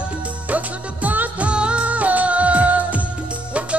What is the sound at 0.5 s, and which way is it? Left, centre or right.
Music, right.